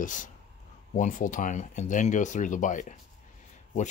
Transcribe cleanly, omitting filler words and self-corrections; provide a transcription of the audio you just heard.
This one full time and then go through the bight. What